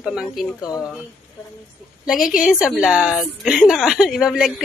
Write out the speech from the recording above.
Pamangkin ko. Lagay ko yun sa vlog. Iba-vlog ko.